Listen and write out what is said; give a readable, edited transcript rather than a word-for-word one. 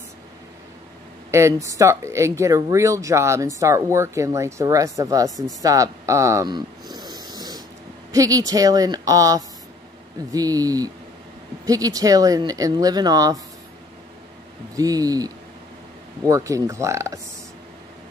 And start and get a real job and start working like the rest of us and stop piggy-tailing and living off the working class.